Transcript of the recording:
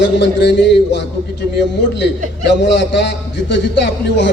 पालकमंत्र्यांनी वाहतुकीचे नियम मोडले, त्यामुळं आता जिथं जिथं आपली वाहतूक.